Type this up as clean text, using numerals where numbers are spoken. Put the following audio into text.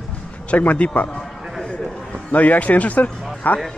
Check my Depop. No, you actually interested? Huh?